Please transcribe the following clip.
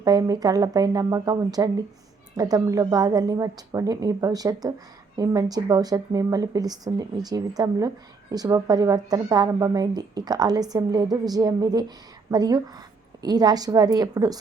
మీ కలలపై నమ్మకం ఉంచండి. గతంలో బాధల్ని మర్చిపోండి. మీ భవిష్యత్తు, మీ మంచి భవిష్యత్తు మిమ్మల్ని పిలుస్తుంది. మీ జీవితంలో ఈ శుభ పరివర్తన ప్రారంభమైంది. ఇక ఆలస్యం లేదు, విజయం మీదే. మరియు ఈ రాశి వారి ఎప్పుడు.